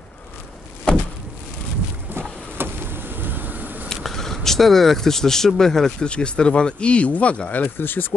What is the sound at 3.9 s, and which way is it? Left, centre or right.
Speech, centre.